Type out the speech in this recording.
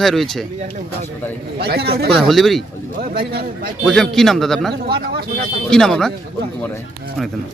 কোথায় রয়েছে? কোথায়? হলদিবাড়ি। বলছিলাম, কি নাম দাদা আপনার? কি নাম আপনার? অনেক ধন্যবাদ।